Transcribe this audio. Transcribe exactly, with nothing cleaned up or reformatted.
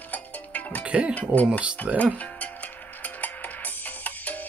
Okay, almost there.